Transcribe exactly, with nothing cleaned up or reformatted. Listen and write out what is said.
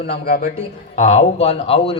ఉన్నాం కాబట్టి ఆ ఆవు పాలు ఆవులు.